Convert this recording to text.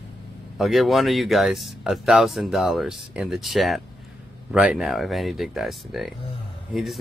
I'll give one of you guys $1,000 in the chat right now if Andy Dick dies today. He just